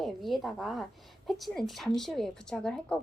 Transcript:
위에다가 패치는 이제 잠시 후에 부착을 할 거고.